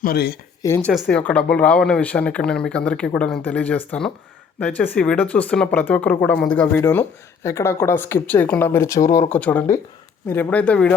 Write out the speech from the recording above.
మరి ఏం చేస్తే ఈ యొక్క డబ్బులు రావనే విషయాన్ని ఇక్కడ నేను మీకు అందరికీ కూడా నేను తెలియజేస్తాను. దయచేసి ఈ వీడియో చూస్తున్న ప్రతి ఒక్కరు కూడా ముందుగా వీడియోను ఎక్కడా కూడా స్కిప్ చేయకుండా మీరు చివరి వరకు చూడండి. మీరు ఎప్పుడైతే వీడియో